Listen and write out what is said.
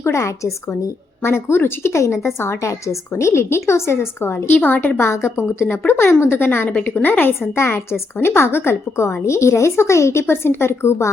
కూడా యాడ్ చేసుకొని మనకు రుచికి తగినంత సాల్ట్ యాడ్ చేసుకొని లిడ్ ని క్లోజ్ చేసేసుకోవాలి. ఈ వాటర్ బాగా పొంగుతున్నప్పుడు మనం ముందుగా నానబెట్టుకున్న రైస్ అంతా యాడ్ చేసుకొని బాగా కలుపుకోవాలి. ఈ రైస్ ఒక 80% వరకు బాగా